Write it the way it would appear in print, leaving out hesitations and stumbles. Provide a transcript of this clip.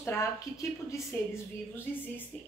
Mostrar que tipo de seres vivos existem.